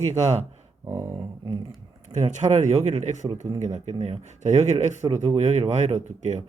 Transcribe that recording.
여기가 그냥 차라리 여기를 x로 두는 게 낫겠네요. 자, 여기를 x로 두고 여기를 y로 둘게요.